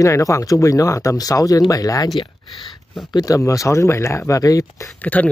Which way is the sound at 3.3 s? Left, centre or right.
Left.